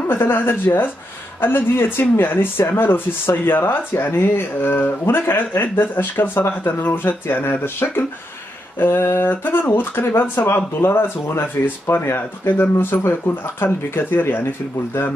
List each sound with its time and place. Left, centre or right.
0.1 s speech: left
10.8 s speech: left
11.9 s speech: left
13.0 s speech: left
13.7 s speech: left